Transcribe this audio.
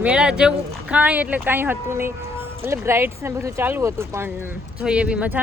મેળા જેવું કાંઈ એટલે કાંઈ હતું નહીં. મતલબ રાઇડ્સ ને બધું ચાલુ હતું, પણ જોઈએ એવી મજા.